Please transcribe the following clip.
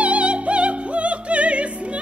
Богатый.